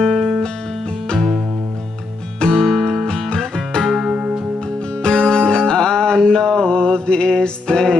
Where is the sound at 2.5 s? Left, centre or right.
Centre.